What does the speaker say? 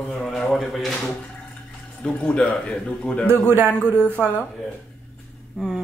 Or whatever you do, do good, yeah, do good. Do good and good will follow. Yeah.